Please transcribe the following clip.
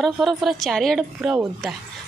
ଘର ଫର ପୁରା ଚାରିଆଡ଼େ ପୁରା ଓଦା।